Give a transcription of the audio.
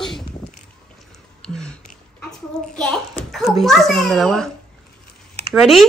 Kabihis na silang dalawa. Ready?